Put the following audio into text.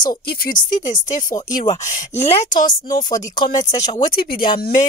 So if you still dey stay for Irrua, let us know for the comment section wetin be their main.